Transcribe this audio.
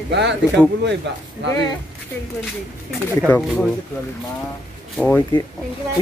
Mbak, 30 ya, Mbak. Nggih, sing pundi? 30. 25. Oh, iki. Sing.